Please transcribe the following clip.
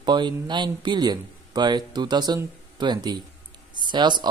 9 billion by 2020. Sales